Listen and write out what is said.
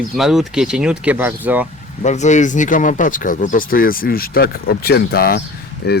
Malutkie, cieniutkie bardzo. Bardzo jest znikoma paczka, po prostu jest już tak obcięta.